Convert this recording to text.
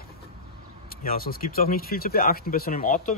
Ja, sonst gibt es auch nicht viel zu beachten bei so einem Auto.